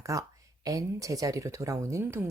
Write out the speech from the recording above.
And 제자리로 돌아오는 동작.